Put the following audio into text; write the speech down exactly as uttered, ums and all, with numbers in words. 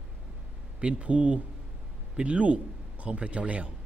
ເປັນຜູ້ເປັນລູກຂອງພຣະເຈົ້າແລ້ວ.